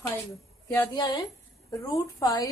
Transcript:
5 क्या दिया है, √5।